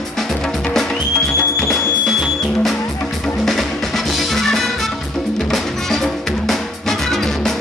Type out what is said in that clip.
(no speech)